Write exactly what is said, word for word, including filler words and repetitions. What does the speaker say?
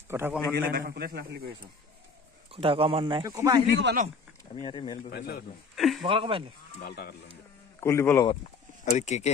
কথা কোৱা মন নাই। কোনে ঠেলা ঠেলি কৰি আছ? কথা কোৱা মন নাই। ক'বা আহিলি ক'বা ন? আমি ইয়াতে মেল কুলদীপৰ লগত আজি কেকে।